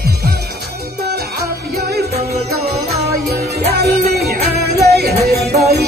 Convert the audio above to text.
يلي عليه.